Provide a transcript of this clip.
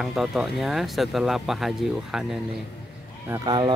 Totonya setelah Pak Haji Uhannya nih. Nah, kalau